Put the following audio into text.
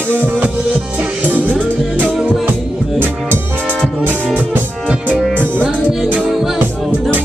Running away, running away.